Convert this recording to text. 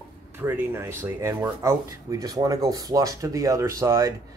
Pretty nicely. And we're out. We just want to go flush to the other side.